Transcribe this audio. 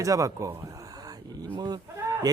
잡았고, 뭐.